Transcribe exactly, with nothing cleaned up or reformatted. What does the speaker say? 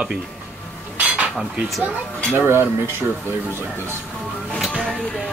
On pizza. Never had a mixture of flavors like this.